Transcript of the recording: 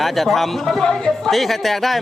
จะทำ ตีไข่แตกได้